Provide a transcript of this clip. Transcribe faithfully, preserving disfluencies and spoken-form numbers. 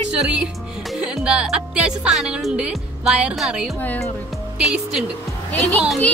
Luxury എന്താ അത്യാവശ്യ സാധനങ്ങളുണ്ട്, വയറ് നിറയും, ടേസ്റ്റ് ഉണ്ട്.